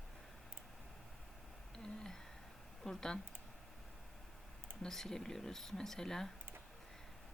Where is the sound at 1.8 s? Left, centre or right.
Centre.